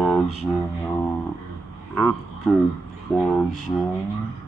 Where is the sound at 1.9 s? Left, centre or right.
Centre.